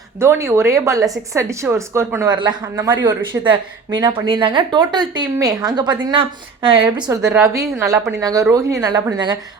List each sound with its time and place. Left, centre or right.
0.2 s a woman's voice: centre
7.3 s a woman's voice: centre